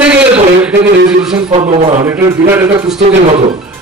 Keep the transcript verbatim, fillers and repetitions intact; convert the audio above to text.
গেলে পরে এটাকে রেজলিউশন ফর্ম মনে হয়, এটা বিরাট একটা পুস্তকের মতো।